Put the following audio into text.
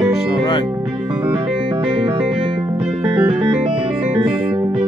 All right.